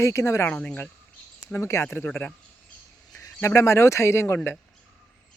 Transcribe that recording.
ആഗ്രഹിക്കുന്നവരാണോ നിങ്ങൾ? നമുക്ക് യാത്ര തുടരാം. നമ്മുടെ മനോധൈര്യം കൊണ്ട്.